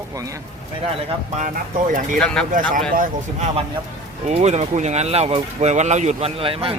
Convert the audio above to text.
อย่างเงี้ย ไม่ได้เลยครับ มานับโต๊ะอย่างดี นั่งนับ ด้วย นับเลย 365 วันครับ โอ้ยทำไมคุณอย่างนั้นเล่าเปิดวันเราหยุดวันอะไรมั่ง